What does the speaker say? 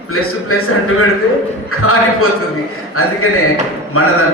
Plus plus అంటూ పెడితే కాలిపోతుంది. అందుకనే మన.